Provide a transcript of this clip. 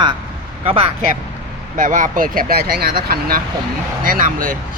กระบะแคปแบบว่าเปิดแคปได้ใช้งานสักคันนึงนะ ผมแนะนำเลย